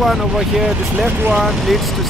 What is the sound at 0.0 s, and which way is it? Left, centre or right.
Speech, centre.